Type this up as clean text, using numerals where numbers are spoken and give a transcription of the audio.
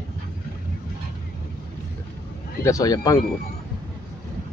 De Soyapango.